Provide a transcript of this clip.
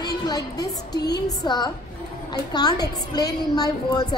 Like this team, sir, I can't explain in my words.